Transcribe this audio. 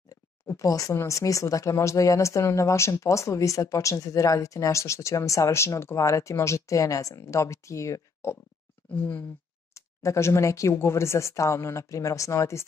U poslovnom smislu, dakle možda jednostavno na vašem poslu vi sad počnete da radite nešto što će vam savršeno odgovarati, možete, ne znam, dobiti, da kažemo, neki ugovor za stalno, na primjer, osnovati.